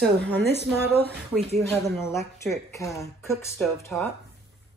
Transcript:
So on this model, we do have an electric cook stove top.